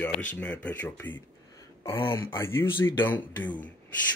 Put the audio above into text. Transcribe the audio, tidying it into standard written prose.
Y'all, this is man Petro Pete. I usually don't do